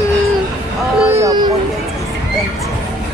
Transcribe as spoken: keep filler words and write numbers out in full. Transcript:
All your pocket is empty.